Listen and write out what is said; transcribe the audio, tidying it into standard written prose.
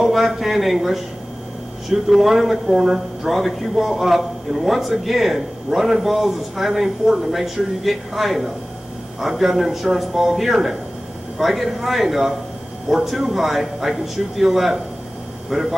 Left hand English, shoot the one in the corner, draw the cue ball up, and once again, running balls is highly important to make sure you get high enough. I've got an insurance ball here now. If I get high enough, or too high, I can shoot the 11. But if